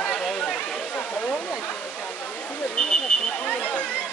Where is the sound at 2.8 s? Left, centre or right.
Left.